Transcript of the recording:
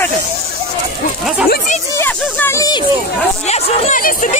Уйдите, я журналист! Я журналист!